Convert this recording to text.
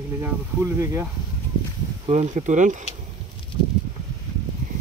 लीजिए यहाँ पे फूल भी गया तुरंत के तुरंत।